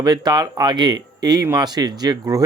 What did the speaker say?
তবে তার আগে এই মাসে যে গ্রহ।